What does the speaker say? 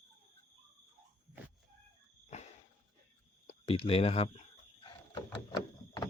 ปิดเลยนะครับ